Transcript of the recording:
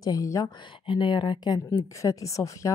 حتى هي. هنايا راه كانت نقفات لصوفيا.